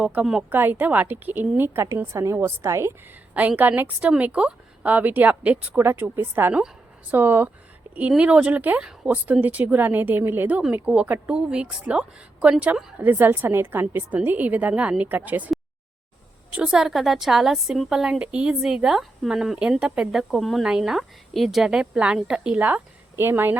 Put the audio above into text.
ఒక మొక్క అయితే వాటికి ఇన్ని కటింగ్స్ అనేవి వస్తాయి. ఇంకా నెక్స్ట్ మీకు వీటి అప్డేట్స్ కూడా చూపిస్తాను. సో ఇన్ని రోజులకే వస్తుంది చిగురు అనేది ఏమీ లేదు. మీకు ఒక 2 వీక్స్లో కొంచెం రిజల్ట్స్ అనేది కనిపిస్తుంది. ఈ విధంగా అన్ని కట్ చేసి చూసారు కదా, చాలా సింపుల్ అండ్ ఈజీగా మనం ఎంత పెద్ద కొమ్మునైనా ఈ జడే ప్లాంట్ ఇలా ఏమైనా.